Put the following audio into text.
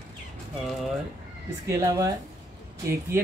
और इसके अलावा एक ये।